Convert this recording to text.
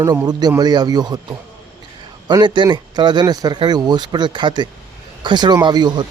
મૃતદેહ મળી આવ્યો હતો અને તેને તળાજાના સરકારી હોસ્પિટલ ખાતે ખસેડવામાં આવ્યો હતો.